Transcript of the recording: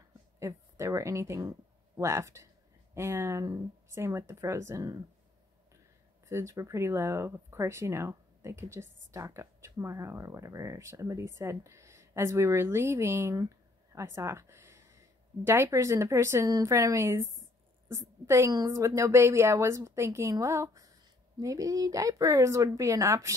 if there were anything left. And same with the frozen foods were pretty low. Of course, you know, they could just stock up tomorrow or whatever. Somebody said as we were leaving, I saw diapers in the person in front of me's things with no baby. I was thinking, well, maybe diapers would be an option.